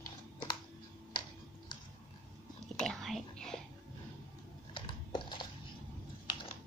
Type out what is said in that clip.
Look at that heart.